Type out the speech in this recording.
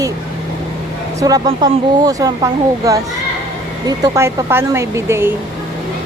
Wala pang pambuhos, walang panghugas. Dito kahit papaano may bidet.